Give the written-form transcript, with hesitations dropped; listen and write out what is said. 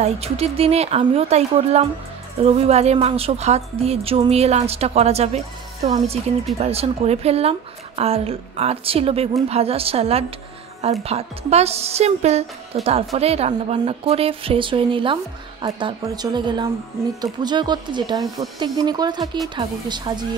তাই ছুটির দিনে আমিও তাই করলাম। রবিবারে মাংস ভাত দিয়ে জমিয়ে লাঞ্চটা করা যাবে। তো আমি চিকেনের প্রিপারেশান করে ফেললাম। আর আর ছিল বেগুন ভাজা, স্যালাড আর ভাত, বাস সিম্পল। তো তারপরে রান্নাবান্না করে ফ্রেশ হয়ে নিলাম। আর তারপরে চলে গেলাম নিত্য পুজো করতে, যেটা আমি প্রত্যেক দিনই করে থাকি। ঠাকুরকে সাজিয়ে।